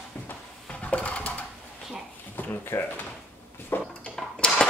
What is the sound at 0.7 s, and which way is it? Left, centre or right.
Sewing machine, left.